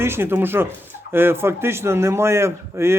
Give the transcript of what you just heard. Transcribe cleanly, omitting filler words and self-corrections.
Тому що фактично немає.